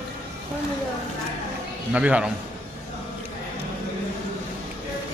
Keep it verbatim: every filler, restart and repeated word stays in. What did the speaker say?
मैं भी खा रहा हूँ।